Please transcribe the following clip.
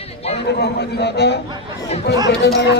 మొదటి బహుమతి దాత ఉప్పల్ జగన్నాథ.